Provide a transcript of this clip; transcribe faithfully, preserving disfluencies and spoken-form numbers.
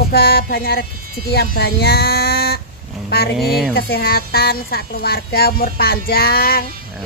Semoga banyak rezeki yang banyak, paringi kesehatan sak keluarga, umur panjang.